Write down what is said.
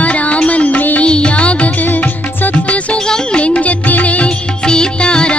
ராமன் மெய்யாகுது. சொத்து சுகம் நெஞ்சத்திலே சீதாராமன்.